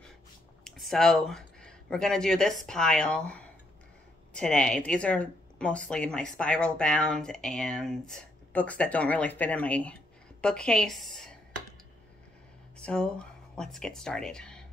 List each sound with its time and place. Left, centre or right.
0.7 s a woman's voice: centre
12.7 s speech: centre